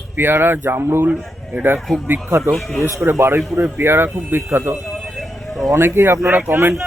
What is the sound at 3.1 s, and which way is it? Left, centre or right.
Speech, right.